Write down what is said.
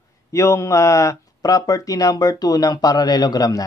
Yung property number 2 ng parallelogram natin.